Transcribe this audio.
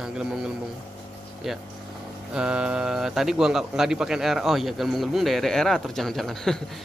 Gelembung-gelembung ya. Tadi gua nggak dipakein air. Oh ya, gelembung-gelembung dari aerator jangan-jangan.